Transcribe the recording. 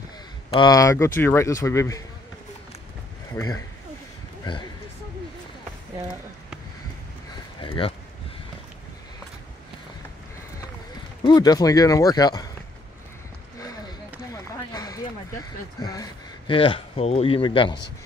Go to your right this way, baby. Over here. Yeah. There you go. Ooh, definitely getting a workout. Yeah, well, we'll eat McDonald's.